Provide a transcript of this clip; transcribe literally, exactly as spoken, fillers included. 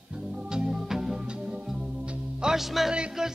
Hush, my little.